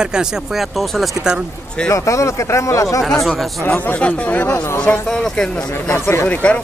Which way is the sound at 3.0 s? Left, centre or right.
Centre.